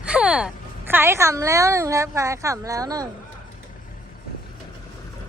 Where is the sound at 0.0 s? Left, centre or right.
Centre.